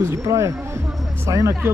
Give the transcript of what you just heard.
De praia. Saindo aqui, eu